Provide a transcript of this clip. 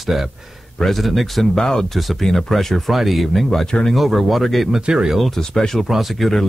Step. President Nixon bowed to subpoena pressure Friday evening by turning over Watergate material to Special Prosecutor.